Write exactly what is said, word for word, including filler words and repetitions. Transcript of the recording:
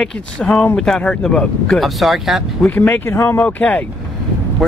Make it home without hurting the boat. Good. I'm sorry, Cap? We can make it home okay. We're